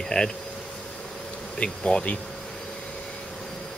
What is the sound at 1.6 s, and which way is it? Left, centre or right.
Bee, left.